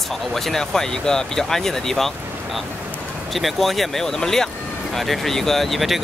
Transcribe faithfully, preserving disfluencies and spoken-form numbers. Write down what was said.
吵，我现在换一个比较安静的地方啊，这边光线没有那么亮啊，这是一个因为这个。